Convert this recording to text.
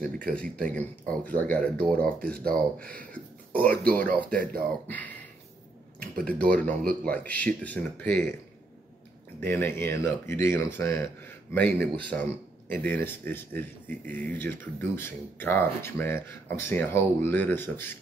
Because he thinking, oh, because I got a daughter off this dog or a daughter off that dog. But the daughter don't look like shit that's in the pad. Then they end up, you dig what I'm saying, mating it with something, and then you just producing garbage, man. I'm seeing whole litters of